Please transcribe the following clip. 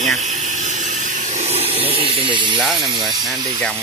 Nha. Nó cũng chuẩn bị gần lớn nè mọi người, nên đi vòng.